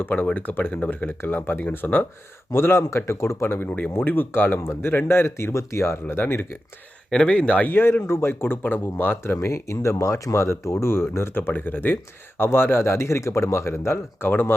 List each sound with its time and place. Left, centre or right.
0.0 s speech: left
2.6 s speech: left
4.6 s speech: left
7.1 s speech: centre
7.7 s speech: left